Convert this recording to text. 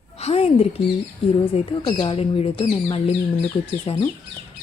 Hi అందరికీ, ఈరోజైతే ఒక గార్డెన్ వీడియోతో నేను మళ్ళీ మీ ముందుకు వచ్చేసాను.